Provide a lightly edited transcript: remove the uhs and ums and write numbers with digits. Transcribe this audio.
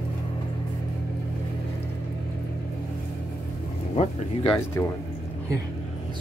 What are you guys doing? Here.